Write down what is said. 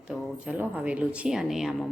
તો ચલો, હવે લૂછી અને આમાં.